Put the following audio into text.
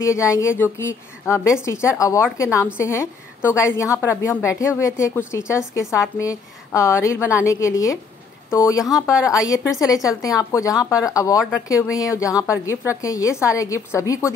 दिए जाएंगे जो कि best teacher award के नाम से हैं। तो गाइज़ यहाँ पर अभी हम बैठे हुए थे कुछ टीचर्स के साथ में रील बनाने के लिए। तो यहाँ पर आइए फिर से ले चलते हैं आपको जहाँ पर अवार्ड रखे हुए हैं और जहाँ पर गिफ्ट रखे हैं। ये सारे गिफ्ट सभी को।